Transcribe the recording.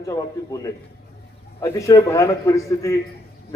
बाबतीत बोलले. अतिशय भयानक परिस्थिती.